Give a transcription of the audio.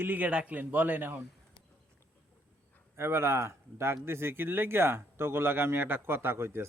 লিগে ডাকলেন বলেন এখন। এবারা ডাক দিছি কি লেগিয়া, তোগুলাকে আমি একটা কথা কইতেছি।